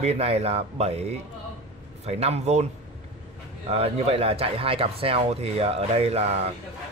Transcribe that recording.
Pin này là 7,5V. Như vậy là chạy hai cặp cell thì ở đây là.